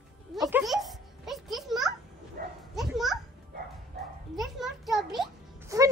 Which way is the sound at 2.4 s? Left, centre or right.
Right.